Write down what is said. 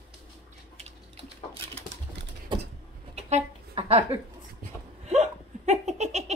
Kijk uit.